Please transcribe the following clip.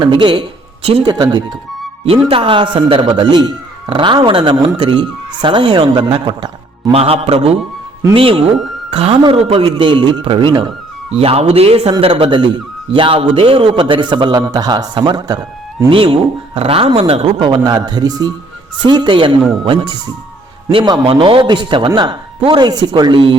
ರಾವಣನಿಗೆ ಚಿಂತೆ ತಂದಿತ್ತು. ಇಂತಹ ಸಂದರ್ಭದಲ್ಲಿ ರಾವಣನ ಮಂತ್ರಿ ಸಲಹೆಯೊಂದನ್ನು ಕೊಟ್ಟ. ಮಹಾಪ್ರಭು, ನೀವು ಕಾಮರೂಪ ವಿದ್ಯೆಯಲ್ಲಿ ಪ್ರವೀಣರು. ಯಾವುದೇ ಸಂದರ್ಭದಲ್ಲಿ ಯಾವುದೇ ರೂಪ ಧರಿಸಬಲ್ಲಂತಹ ಸಮರ್ಥರು. ನೀವು ರಾಮನ ರೂಪವನ್ನು ಧರಿಸಿ ಸೀತೆಯನ್ನು ವಂಚಿಸಿ ನಿಮ್ಮ ಮನೋಭಿಷ್ಟವನ್ನು ಪೂರೈಸಿಕೊಳ್ಳಿ.